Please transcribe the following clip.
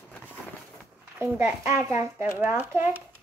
In the edge of the rocket.